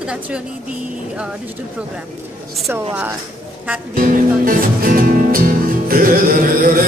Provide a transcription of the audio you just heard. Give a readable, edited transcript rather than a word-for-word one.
That's really the digital program. So.